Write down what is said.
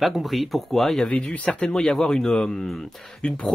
Pas compris pourquoi, il y avait dû certainement y avoir une